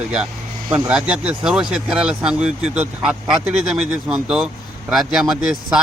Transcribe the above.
घ्या. पण राज्यातले सर्व शेतकऱ्याला सांगू इच्छितो, हा तातडीचा मेसेज म्हणतो, राज्यामध्ये 7.